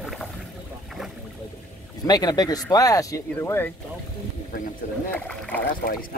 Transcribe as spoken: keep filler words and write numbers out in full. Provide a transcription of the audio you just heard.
He's making a bigger splash either way. Bring him to the net. Oh, that's why he's not.